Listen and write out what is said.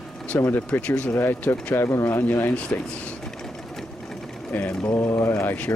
Some of the pictures that I took traveling around the United States. And boy, I sure